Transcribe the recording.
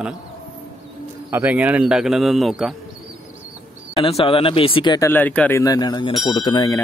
അപ്പോൾ എങ്ങനെയാണ് ഉണ്ടാക്കുന്നതെന്ന് നോക്കാം. സാധാരണ ബേസിക്കായിട്ട് എല്ലാവർക്കും അറിയുന്നത് തന്നെയാണ് ഇങ്ങനെ കൊടുക്കുന്നത്.